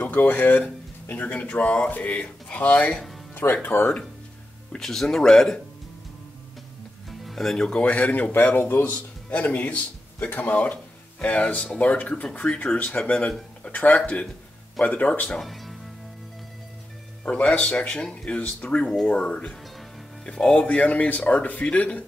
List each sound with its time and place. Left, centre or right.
0.0 s speech: left
4.7 s speech: centre
7.1 s speech: centre
15.3 s speech: centre
17.2 s speech: centre